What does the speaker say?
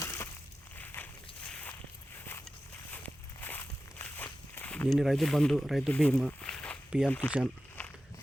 దీన్ని రైతు బంధు, రైతు బీమా, PM Kisan.